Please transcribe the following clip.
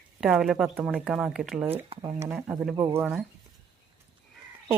രാവിലെ 10 മണിക്കാണ് ആക്കിയിട്ടുള്ളത്. അപ്പോൾ അങ്ങനെ അതിന് പോവുകയാണ്.